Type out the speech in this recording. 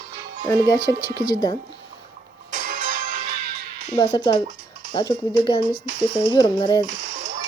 Yani gerçek çekiciden. Bu hesapla daha çok video gelmesini istiyorsanız yorumlara yazın.